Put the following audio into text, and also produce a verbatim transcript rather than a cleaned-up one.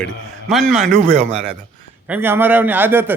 માંડ માંડ ઊભે અમારા તો, કારણ કે અમારા આદત જ.